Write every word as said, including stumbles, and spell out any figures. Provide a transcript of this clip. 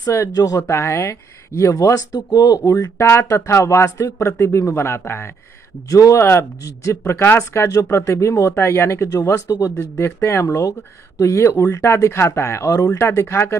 जो होता है ये वस्तु को उल्टा तथा वास्तविक प्रतिबिंब बनाता है। जो जो प्रकाश का जो प्रतिबिंब होता है, यानी कि जो वस्तु को देखते हैं हम लोग, तो ये उल्टा दिखाता है और उल्टा दिखा कर।